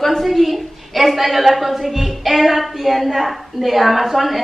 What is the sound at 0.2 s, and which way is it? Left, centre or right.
A woman's voice, centre.